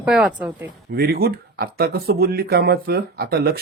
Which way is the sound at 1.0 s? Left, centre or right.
Right.